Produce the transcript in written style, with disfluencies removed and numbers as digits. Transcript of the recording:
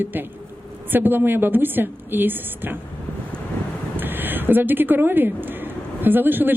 Дітей. Це була моя бабуся і її сестра. Завдяки корові залишили.